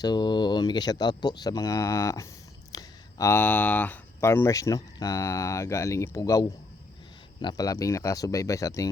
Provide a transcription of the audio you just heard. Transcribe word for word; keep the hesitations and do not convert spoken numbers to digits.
So mega shout out po sa mga ah, farmers, no, na galing Ifugao na palabing nakasubaybay sa ating.